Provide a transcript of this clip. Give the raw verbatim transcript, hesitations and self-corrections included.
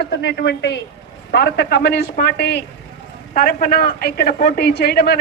భారత communist party తరఫున ఇక్కడ పోటీ చేయడం.